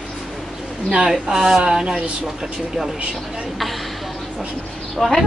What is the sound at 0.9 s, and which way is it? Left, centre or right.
Speech, centre.